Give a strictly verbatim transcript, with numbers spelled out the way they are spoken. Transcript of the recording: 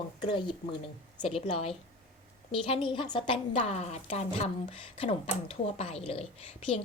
เกลือหยิบมือหนึ่งเสร็จเรียบร้อย มีแค่นี้ค่ะ standard การทำขนมปังทั่วไปเลย เพียง